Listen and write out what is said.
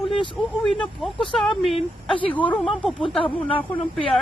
Uuwi na po ako sa amin. Ah, siguro ma'am, pupunta muna ako ng PR.